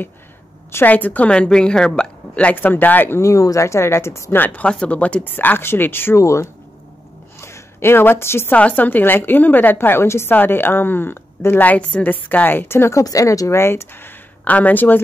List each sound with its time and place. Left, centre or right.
0.7 s a woman's voice: left
3.2 s speech: left
4.4 s a woman's voice: centre
6.2 s speech: left
7.3 s a sound: left
8.5 s a woman's voice: centre
13.0 s speech: left